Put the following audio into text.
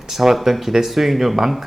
잡았던 기대 수익률만큼.